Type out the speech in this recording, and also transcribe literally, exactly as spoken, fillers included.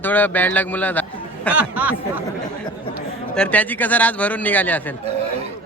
थोडं बॅड लक मुलं, तर त्याची कसर आज भरून निघाली असेल.